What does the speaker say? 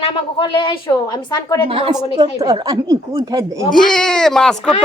আমাকে কলে আইসো, আমি স্নান করে দিব, আমাকে খাইবে। আমি কুঠে দেই। ই মাছ।